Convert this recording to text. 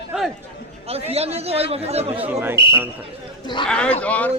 বেশি mic sound.